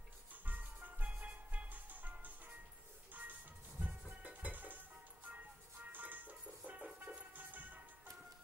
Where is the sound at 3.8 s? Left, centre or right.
Right.